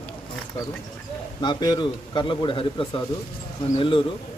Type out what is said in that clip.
నమస్కారం. నా పేరు కర్లపూడి హరిప్రసాద్, నెల్లూరు.